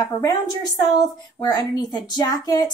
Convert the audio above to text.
Wrap around yourself, wear underneath a jacket.